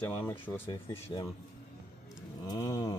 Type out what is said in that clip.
Dem and make sure seh fish dem.